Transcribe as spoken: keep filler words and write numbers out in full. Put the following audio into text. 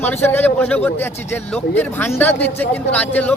মানুষের কাছে প্রশ্ন করতে যাচ্ছি যে লক্ষ্মীর ভান্ডার দিচ্ছে, কিন্তু রাজ্যের লোক।